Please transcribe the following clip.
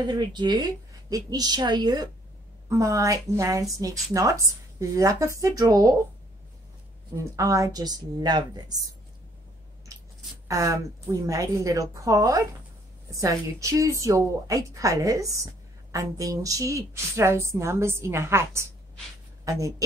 Further ado, let me show you my Nanz Next Knots, luck of the draw. And I just love this. We made a little card. So you choose your 8 colors, and then she throws numbers in a hat. And then